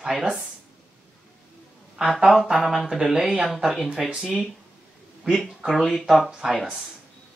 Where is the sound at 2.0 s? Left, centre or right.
Centre.